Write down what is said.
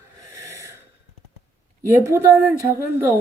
얘보다는 작은데.